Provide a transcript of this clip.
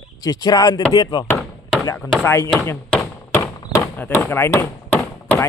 ជាច្រើនទៅទៀតបងលាក់កន្សែងអីចឹងទៅកន្លែងនេះ។